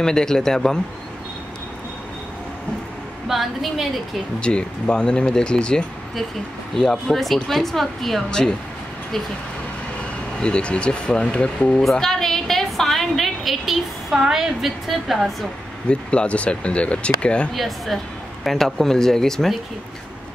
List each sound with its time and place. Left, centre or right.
0.0 s speech: centre
3.3 s speech: centre
4.4 s speech: left
6.7 s speech: centre
8.3 s speech: centre
10.4 s speech: left
11.8 s a woman's voice: centre
15.9 s speech: left
17.6 s speech: centre